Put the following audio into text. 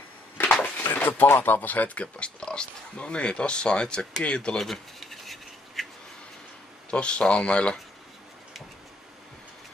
Sitten palataanpas hetken päästä asti. No niin, tossa on itse kiintolevy. Tossa on meillä.